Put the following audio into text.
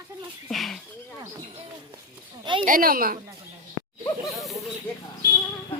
এই নাও মা।